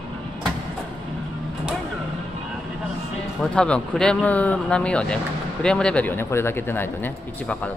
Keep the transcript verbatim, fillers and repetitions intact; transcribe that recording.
これ多分クレーム並みよね。クレームレベルよね。これだけ出ないとね。市場から。